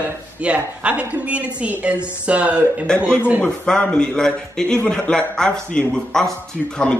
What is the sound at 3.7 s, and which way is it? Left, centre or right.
A man's voice, centre.